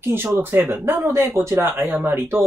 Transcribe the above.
菌消毒成分。なので、こちら誤りと